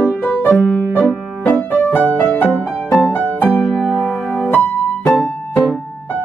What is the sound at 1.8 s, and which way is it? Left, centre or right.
Music, left.